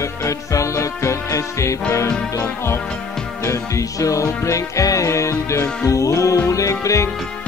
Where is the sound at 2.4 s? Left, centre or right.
Left.